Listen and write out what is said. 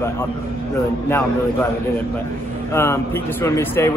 But now I'm really glad I didn't. But Pete just wanted me to stay.